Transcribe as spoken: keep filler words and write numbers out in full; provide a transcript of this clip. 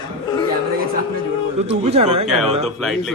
कैमरे के सामने झूठ बोल रहे हो। तो तू भी जा रहा है? क्या है, वो तो फ्लाइट।